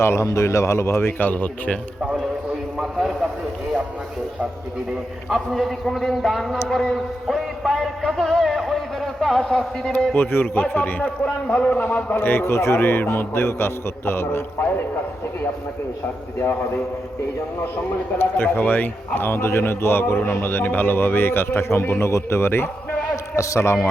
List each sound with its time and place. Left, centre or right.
0.0 s speech: left; by 1.8 s centre
2.7 s a man's voice: centre
5.3 s a man's voice: centre
6.7 s a sound: centre
10.2 s a man's voice: left
16.4 s a man's voice: left
18.2 s a man's voice: left
23.1 s a man's voice: left